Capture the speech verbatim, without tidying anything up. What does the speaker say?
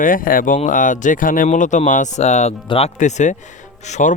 এবং যেখানে মূলত মাছ রাখতেছে সর্ব।